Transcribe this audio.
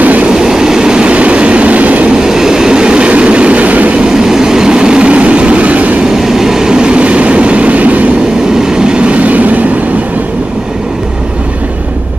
(no speech)